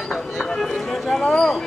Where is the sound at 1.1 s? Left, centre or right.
Left.